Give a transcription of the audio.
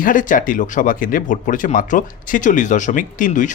বিহারের 4টি লোকসভা কেন্দ্রে ভোট পড়েছে মাত্র 46.32।